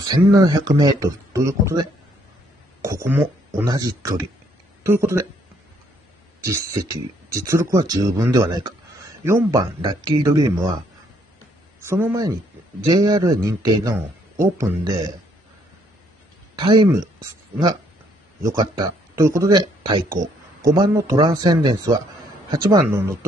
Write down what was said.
1700メートルということで、ここも同じ距離ということで、実績、実力は十分ではないか。4番ラッキードリームは、その前に JRA 認定のオープンでタイムが良かったということで対抗。5番のトランセンデンスは8番のノット